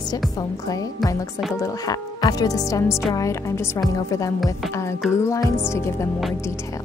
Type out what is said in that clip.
Foam clay. Mine looks like a little hat. After the stems dried, I'm just running over them with glue lines to give them more detail.